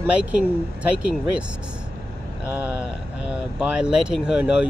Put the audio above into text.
Taking risks by letting her know.